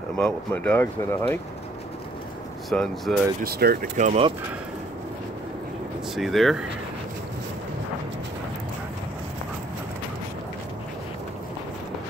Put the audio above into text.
I'm out with my dogs on a hike. Sun's just starting to come up. You can see there.